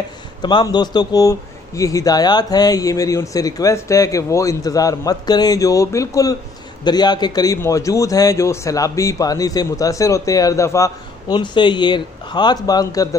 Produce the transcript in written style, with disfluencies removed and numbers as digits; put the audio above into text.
तमाम दोस्तों को ये हिदायत है, ये मेरी उनसे रिक्वेस्ट है कि वो इंतज़ार मत करें। जो बिल्कुल दरिया के करीब मौजूद हैं, जो सैलाबी पानी से मुतासर होते हैं हर दफ़ा, उनसे ये हाथ बांध कर।